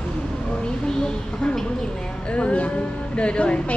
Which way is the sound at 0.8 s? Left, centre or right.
Left.